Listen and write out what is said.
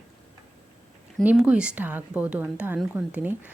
ನಿಮಗೂ ಇಷ್ಟ ಆಗ್ಬೋದು ಅಂತ ಅಂದ್ಕೊತೀನಿ.